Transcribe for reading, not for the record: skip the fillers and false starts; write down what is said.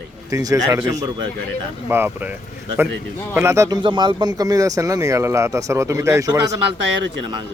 300, 350. 100 रुपये कॅरेट आता. बापरे. पण दसऱ्या दिवशी. पण आता तुमचा माल पण कमी असेल ना निघालेला आता सर्व, तुम्ही त्या हिशोबाने. आता माल तयारच आहे ना मागं.